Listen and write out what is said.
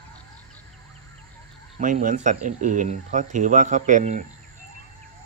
ไม่เหมือนสัตว์อื่นๆ เพราะถือว่าเขาเป็น